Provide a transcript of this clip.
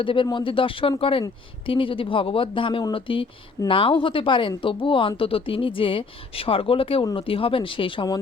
দেবের মন্দির দর্শন করেন, তিনি যদি ভগবত ধামে উন্নতি নাও হতে পারেন, তবুও অন্তত তিনি যে স্বর্গলোকে উন্নতি হবেন সেই সম্বন্ধে।